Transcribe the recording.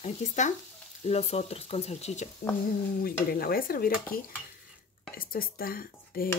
Aquí están los otros con salchicha. Uy, miren, la voy a servir aquí. Esto está